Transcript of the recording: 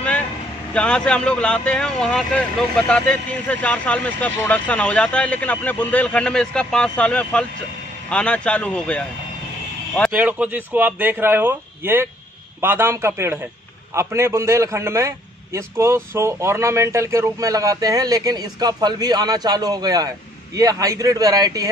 में जहाँ से हम लोग लाते हैं वहाँ के लोग बताते हैं 3 से 4 साल में इसका प्रोडक्शन हो जाता है, लेकिन अपने बुंदेलखंड में इसका 5 साल में फल आना चालू हो गया है। और पेड़ को जिसको आप देख रहे हो ये बादाम का पेड़ है। अपने बुंदेलखंड में इसको ऑर्नामेंटल के रूप में लगाते हैं, लेकिन इसका फल भी आना चालू हो गया है। ये हाइब्रिड वैरायटी है।